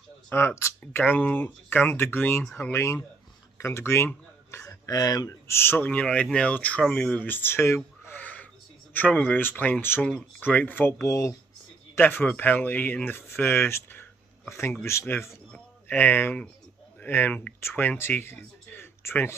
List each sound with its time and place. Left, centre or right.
0.3 s speech: left
1.0 s speech: left
4.6 s speech: left
5.5 s speech: left
5.9 s speech: left
8.2 s crow: left
8.9 s speech: left
11.1 s speech: left
12.0 s speech: left
15.9 s speech: left
17.6 s speech: left